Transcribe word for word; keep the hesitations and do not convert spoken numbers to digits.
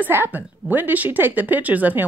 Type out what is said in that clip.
Happened? When did she take the pictures of him?